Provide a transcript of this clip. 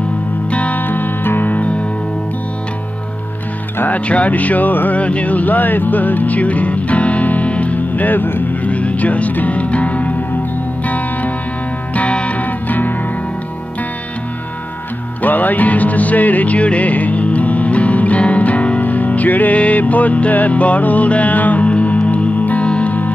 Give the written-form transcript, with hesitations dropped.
I tried to show her a new life, but Judy never adjusted. Well, I used to say to Judy, Judy, put that bottle down.